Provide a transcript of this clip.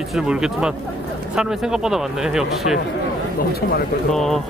있을지 모르겠지만 사람이 생각보다 많네. 역시. 엄청 많을 거예요.